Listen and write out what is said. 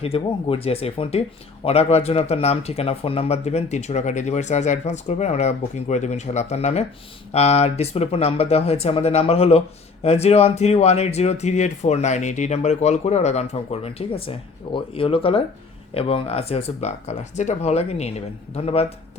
দেবো। গর্জিয়াস এই ফোনটি অর্ডার করার জন্য আপনার নাম, ঠিকানা, ফোন নাম্বার দেবেন, 300 টাকা delivery charge advance করবেন, আমরা বুকিং করে দেবেন ইনশাআল্লাহ আপনার নামে। আর ডিসপ্লের উপর নাম্বার দেওয়া হয়েছে, আমাদের নাম্বার হলো 01318038498। এই নাম্বারে কল করে অর্ডার কনফার্ম করবেন, ঠিক আছে? ও ইয়েলো কালার এবং আছে হচ্ছে ব্ল্যাক কালার, যেটা ভালো লাগে নিয়ে নেবেন। ধন্যবাদ।